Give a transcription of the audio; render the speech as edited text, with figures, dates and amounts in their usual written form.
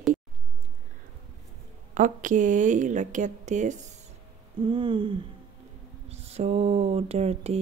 Okay, look at this. So dirty.